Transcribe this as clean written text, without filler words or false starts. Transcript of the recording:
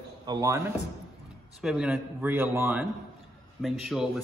Alignment. So where we're going to realign, making sure we're